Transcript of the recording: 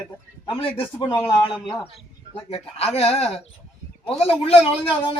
நம்மளே டெஸ்ட் பண்ணுவாங்களா ஆழம்லாம் கேட்டேன். ஆக முதல்ல உள்ள நுழைஞ்சா தானே.